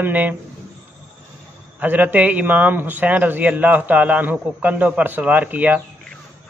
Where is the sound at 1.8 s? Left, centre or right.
Right.